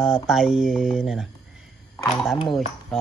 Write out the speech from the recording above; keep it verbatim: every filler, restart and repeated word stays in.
tay này nè, năm tám mươi. Rồi.